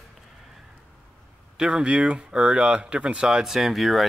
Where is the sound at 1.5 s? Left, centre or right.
Centre.